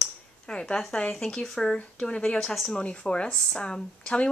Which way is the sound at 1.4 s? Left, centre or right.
Centre.